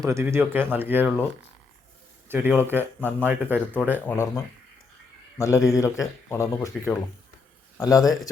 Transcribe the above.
പ്രതിവിധിയൊക്കെ നൽകിയാലുള്ളൂ ചെടികളൊക്കെ നന്നായിട്ട് കരുത്തോടെ വളർന്ന് നല്ല രീതിയിലൊക്കെ വളർന്ന് പുഷ്പിക്കുകയുള്ളൂ. അല്ലാതെ.